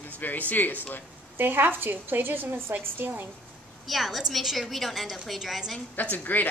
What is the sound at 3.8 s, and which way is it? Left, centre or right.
A woman's voice, centre.